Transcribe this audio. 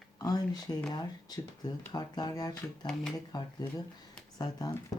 Aynı şeyler çıktı. Kartlar gerçekten melek kartları zaten.